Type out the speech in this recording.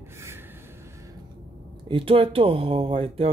I to je to, teo.